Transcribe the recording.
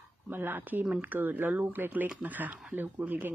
มะระที่มันเกิดแล้วลูกเล็ก ๆ นะคะลูกเล็ก